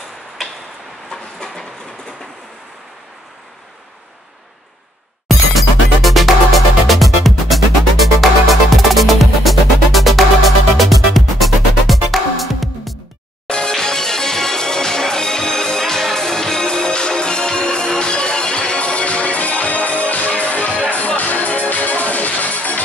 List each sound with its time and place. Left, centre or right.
1.1 s train: centre
5.5 s music: centre
13.5 s music: centre